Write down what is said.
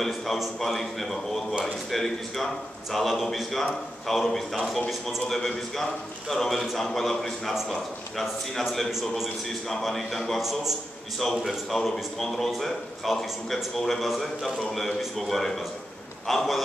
რომელიც თავისუფალი იქნება ყოველგვარი ისტერიკისგან, ძალადობისგან, მთავრობის დამხობის მოწოდებებისგან და რომელიც ამ ყველაფრის ნაცვლად, რაც წინა წლების ოპოზიციის კამპანიიდან გვახსოვს, ისაუბრებს მთავრობის კონტროლზე, ხალხის უკეთ ცხოვრებაზე და პრობლემების მოგვარებაზე. ამ ყველა